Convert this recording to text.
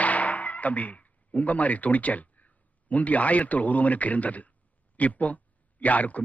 தம்பி, உங்க மாதிரி துணிச்சல் முந்தி ஆயிரத்தில் ஒருவனுக்கு இருந்தது. இப்போ யாருக்கும்.